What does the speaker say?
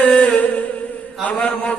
আমার।